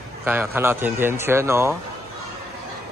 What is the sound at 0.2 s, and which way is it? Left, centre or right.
Speech, centre.